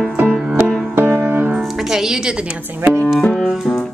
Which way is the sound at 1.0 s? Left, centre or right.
Right.